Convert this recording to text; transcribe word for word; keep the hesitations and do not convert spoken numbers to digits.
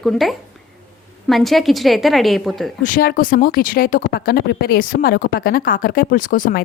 కుంటే మంచిగా కిచిడి అయితే రెడీ అయిపోతుంది. ఖుషియాడ్ కోసము కిచిడి అయితే ఒక పక్కన ప్రిపేర్ చేస్తూ, మరొక పక్కన కాకరకాయ పులుసు కోసం.